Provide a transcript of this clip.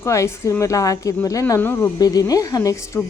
Ice cream ಎಲ್ಲ ಹಾಕಿದ್ಮೇಲೆ ನಾನು ರುಬ್ಬಿದ್ದೀನಿ. ನೆಕ್ಸ್ಟ್.